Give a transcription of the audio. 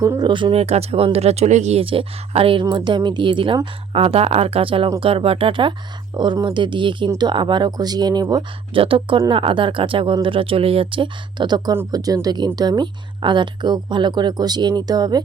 রসুনের কাঁচা গন্ধটা চলে গিয়েছে। আর এর মধ্যে আমি দিয়ে দিলাম আদা আর কাঁচা লঙ্কার বাটাটা। ওর মধ্যে দিয়ে কিন্তু আবারও কষিয়ে নেব। যতক্ষণ না আদার কাঁচা গন্ধটা চলে যাচ্ছে ততক্ষণ পর্যন্ত কিন্তু আমি আদাটাকেও ভালো করে কষিয়ে নিতে হবে।